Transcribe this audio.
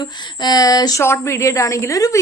short video ഇടാണെങ്കിലും ഒരു